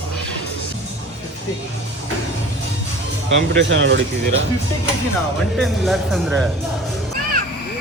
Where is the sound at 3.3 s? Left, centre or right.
Right.